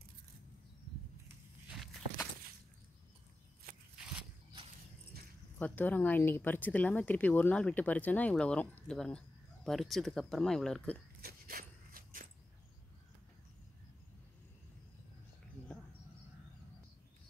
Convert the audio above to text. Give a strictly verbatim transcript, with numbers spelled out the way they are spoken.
கொத்தவரங்காய் இன்றைக்கி பறிச்சது இல்லாமல் திருப்பி ஒரு நாள் விட்டு பறிச்சோன்னா இவ்வளோ வரும். இது பாருங்கள், பறிச்சதுக்கப்புறமா இவ்வளோ இருக்குது.